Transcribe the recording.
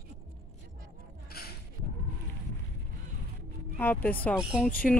Ó, pessoal, continua.